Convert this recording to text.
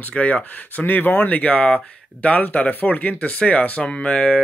Grejer som ni vanliga daltade folk inte ser som.